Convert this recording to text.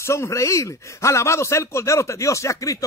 Sonreír. Alabado sea el Cordero de Dios, sea Cristo.